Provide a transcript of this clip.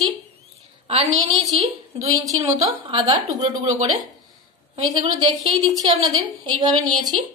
আর নিয়ে নিয়েছি 2 ইঞ্চির মতো আদা টুকরো টুকরো করে, আমি সেগুলো দেখিয়েই দিচ্ছি আপনাদের, এইভাবে নিয়েছি।